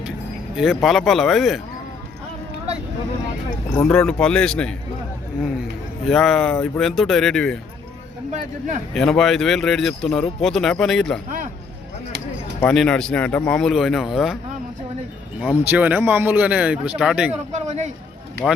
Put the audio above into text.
ఏ పాల పాలవా ఇవి? రెండు రెండు పళ్ళు వేసినాయి. యా, ఇప్పుడు ఎంత ఉంటాయి రేటు ఇవి? 85,000 రేటు చెప్తున్నారు. పోతున్నాయా పని ఇట్లా? పని నడిచినాయంట. మామూలుగా పోయినావు కదా? మంచిగానే, మామూలుగానే ఇప్పుడు స్టార్టింగ్. బాగా.